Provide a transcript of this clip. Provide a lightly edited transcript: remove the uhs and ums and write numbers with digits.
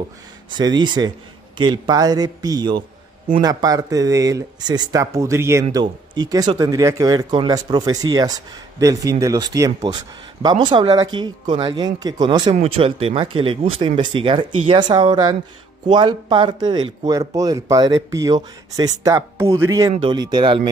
Se dice que el Padre Pío, una parte de él se está pudriendo y que eso tendría que ver con las profecías del fin de los tiempos. Vamos a hablar aquí con alguien que conoce mucho el tema, que le gusta investigar y ya sabrán cuál parte del cuerpo del Padre Pío se está pudriendo literalmente.